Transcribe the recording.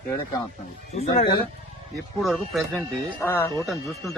తేడా కానొస్తుంది. చూస్తున్నారు కదా? ఇప్పుడు వరకు ప్రెసిడెంట్ తోటను చూస్తుంటే.